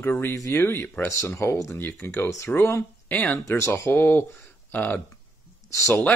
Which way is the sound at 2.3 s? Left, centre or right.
Left.